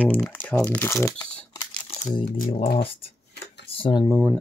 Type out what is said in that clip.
Moon Cosmic Eclipse. This is the Lost Sun and Moon.